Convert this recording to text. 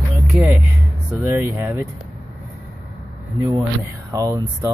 Okay, so there you have it. New one all installed.